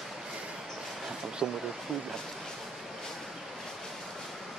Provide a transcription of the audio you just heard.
Am somewhere to.